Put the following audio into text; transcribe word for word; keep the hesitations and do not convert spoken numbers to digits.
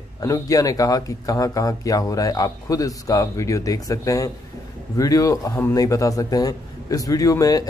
अनुज्ञा ने कहा कि कहां कहां क्या हो रहा है, आप खुद इसका वीडियो देख सकते हैं। वीडियो हम नहीं बता सकते हैं। इस वीडियो में।